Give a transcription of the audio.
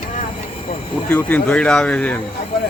ઉઠી ઉઠીને ધોઈડા આવે છે.